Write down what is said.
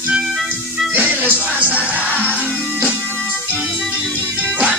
¿Qué les pasará?